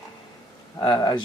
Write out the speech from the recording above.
As